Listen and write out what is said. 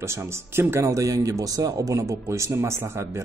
Gaplashamiz. Kim kanalda yangi bo'lsa, obuna bo'lib qo'yishni maslahat beraman.